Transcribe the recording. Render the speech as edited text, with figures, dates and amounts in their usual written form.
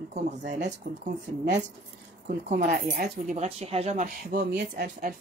كلكم غزالات، كلكم فنات، كلكم رائعات. واللي بغات شي حاجة مرحبا، 100,000 الف.